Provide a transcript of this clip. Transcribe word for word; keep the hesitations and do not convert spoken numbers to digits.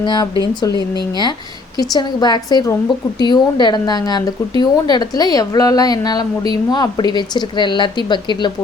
அப்படின்னு சொல்லியிருந்தீங்க. கிச்சனுக்கு பேக் சைடு ரொம்ப குட்டியூண்டு இடம் தாங்க. அந்த குட்டியூண்டு இடத்துல எவ்வளோலாம் என்னால் முடியுமோ அப்படி வச்சுருக்கிற எல்லாத்தையும் பக்கெட்டில்.